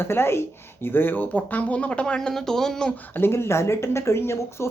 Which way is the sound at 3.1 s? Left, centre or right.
Left.